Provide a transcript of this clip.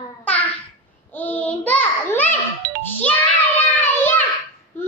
Indonesia Raya.